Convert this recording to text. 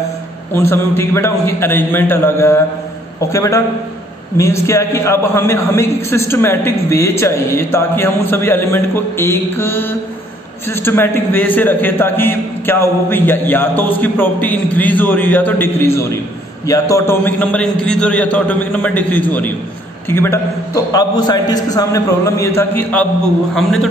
उन समय, ठीक है बेटा, उनकी अरेंजमेंट अलग है। ओके बेटा, मीन्स क्या है कि अब हमें एक सिस्टमेटिक वे चाहिए ताकि हम उन सभी एलिमेंट को एक सिस्टमेटिक वे से रखें, ताकि क्या हो कि या तो उसकी प्रॉपर्टी इंक्रीज हो रही हो या तो डिक्रीज हो रही हो, या तो atomic number increase हो रही हो या तो atomic number decrease हो रही हो। ठीक है बेटा, तो अब साइंटिस्ट के सामने प्रॉब्लम ये था कि अब हमने तो